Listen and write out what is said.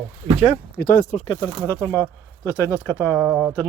Widzicie? I to jest troszkę, ten kompensator ma, to jest ta jednostka, ten.